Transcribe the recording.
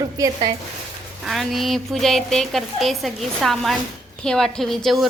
येत आहे आणि पूजा येते करते सगळी सामान ठेवा ठेवी. जेवू.